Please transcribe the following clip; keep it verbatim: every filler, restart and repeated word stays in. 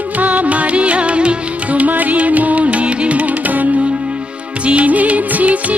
আমারই আমি তোমারই মনের মতন। চিনেছি।